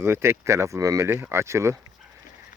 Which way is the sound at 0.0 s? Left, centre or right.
Right.